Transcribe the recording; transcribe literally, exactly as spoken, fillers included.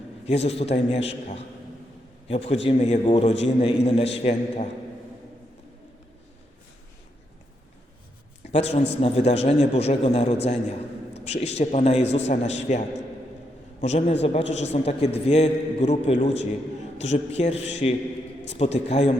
Jezus tutaj mieszka. I obchodzimy Jego urodziny, inne święta. Patrząc na wydarzenie Bożego Narodzenia, przyjście Pana Jezusa na świat, możemy zobaczyć, że są takie dwie grupy ludzi, którzy pierwsi spotykają